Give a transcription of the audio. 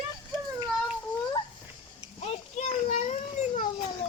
Lan bu. Eski yılların dinozoru.